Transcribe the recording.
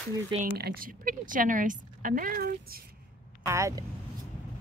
Using a pretty generous amount. Add.